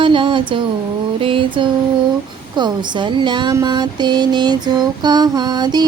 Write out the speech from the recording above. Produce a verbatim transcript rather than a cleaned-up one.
जो रे जो. कौसल्या मातेने झोका हा.